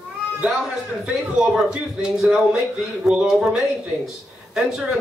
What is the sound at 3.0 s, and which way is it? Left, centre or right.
Speech, centre.